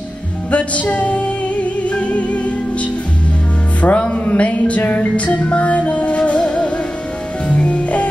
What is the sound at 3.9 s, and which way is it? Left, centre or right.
Music, left.